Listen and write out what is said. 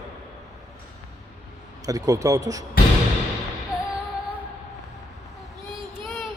Hadi koltuğa otur.